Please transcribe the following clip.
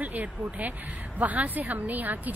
Airport है, वहाँ से हमने यहाँ की।